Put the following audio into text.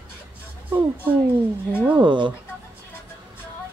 โอ้โห